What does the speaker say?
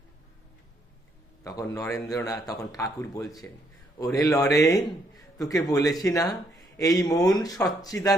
তখন নরেন্দ্রনাথ, তখন ঠাকুর বলছেন, ওরে লরেন, তোকে বলেছি না এই মন সচ্চিদানন্দ।